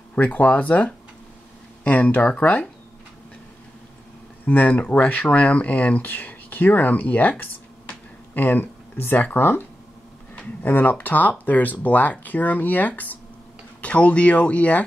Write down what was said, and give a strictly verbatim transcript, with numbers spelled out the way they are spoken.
Rayquaza, and Darkrai. And then Reshiram and Kyurem E X, and Zekrom. And then up top, there's Black Kyurem E X, Keldeo E X,